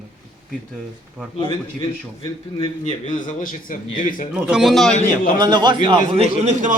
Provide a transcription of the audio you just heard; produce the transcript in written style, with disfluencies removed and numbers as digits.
Під парковку чи під що? Ні, він залишиться. Ні. Дивіться, Ну, тобто, Комунальний. ні, комунальна власність, а, він не зможе у них нема.